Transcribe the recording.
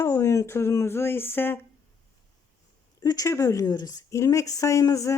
Oyuntumuzu ise 3'e bölüyoruz. İlmek sayımızı.